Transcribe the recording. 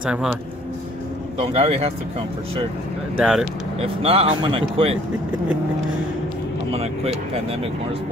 Time, huh? Don Gabi has to come for sure. I doubt it. If not, I'm gonna quit. I'm gonna quit Pandemic Motorsports.